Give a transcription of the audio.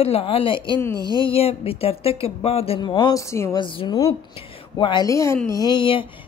على ان هي بترتكب بعض المعاصي والذنوب، وعليها ان هي.